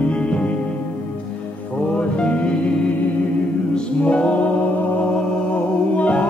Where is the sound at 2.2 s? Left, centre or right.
Left.